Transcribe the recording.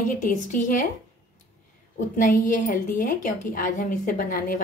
ये टेस्टी है उतना ही ये हेल्दी है, क्योंकि आज हम इसे बनाने